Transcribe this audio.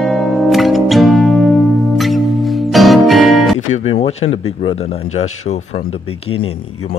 If you've been watching the Big Brother Naija show from the beginning, you must